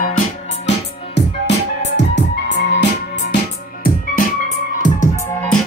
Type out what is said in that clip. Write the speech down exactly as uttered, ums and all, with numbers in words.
(no speech)